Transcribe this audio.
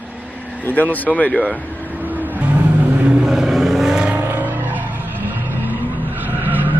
E dando o seu melhor.